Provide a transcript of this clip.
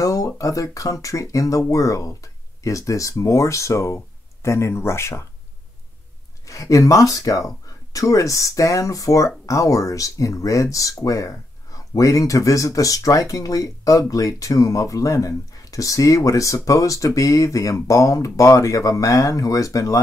No other country in the world is this more so than in Russia. In Moscow, tourists stand for hours in Red Square, waiting to visit the strikingly ugly tomb of Lenin to see what is supposed to be the embalmed body of a man who has been lying.